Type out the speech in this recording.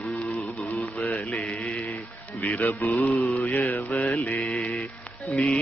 పువ్వువలే విరబూయవలే నీ.